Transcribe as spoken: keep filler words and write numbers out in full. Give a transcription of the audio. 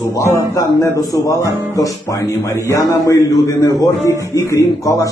Сувала та не досувала, тож, пані Мар'яна, ми люди не горді, і крім кола.